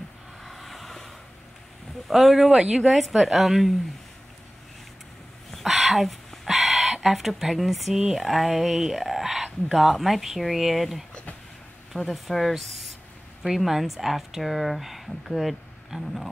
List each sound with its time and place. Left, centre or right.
0.4 s vehicle: centre
2.0 s speech: centre
2.6 s a woman's voice: right
2.9 s speech: centre
5.5 s a sound: centre
8.1 s speech: centre